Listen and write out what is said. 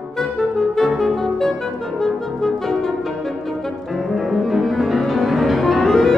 (no speech)